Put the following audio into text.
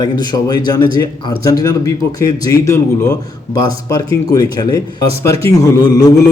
কিন্তু সবাই জানে যে আর্জেন্টিনার বিপক্ষে যেই দলগুলো বাস পার্কিং করে খেলে, বাস পার্কিং হলো লো।